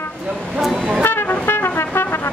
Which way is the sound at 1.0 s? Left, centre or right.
Left.